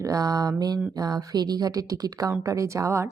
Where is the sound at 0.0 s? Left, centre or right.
Right.